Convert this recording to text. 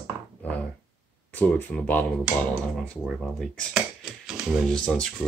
fluid from the bottom of the bottle, and I don't have to worry about leaks. And then just unscrew